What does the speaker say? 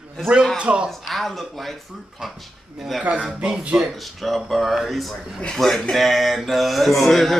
Real talk. His eye look like fruit punch. Man, cause BJ. Strawberries, bananas.